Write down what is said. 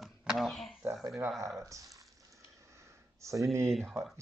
No, definitely do not have it. So you need, what? You